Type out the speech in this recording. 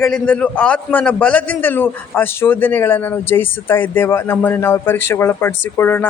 ಗಳಿಂದಲೂ ಆತ್ಮನ ಬಲದಿಂದಲೂ ಆ ಶೋಧನೆಗಳನ್ನು ನಾವು ಜಯಿಸುತ್ತಾ ಇದ್ದೇವೆ? ನಮ್ಮನ್ನು ನಾವು ಪರೀಕ್ಷೆಗೊಳಪಡಿಸಿಕೊಳ್ಳೋಣ.